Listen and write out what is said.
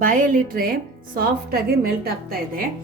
ಬಾಯಲ್ಲಿಟ್ಟರೆ ಸಾಫ್ಟಾಗಿ ಮೆಲ್ಟ್ ಆಗ್ತಾ ಇದೆ.